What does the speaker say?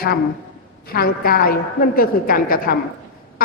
ทำทางกายนั่นก็คือการกระทำ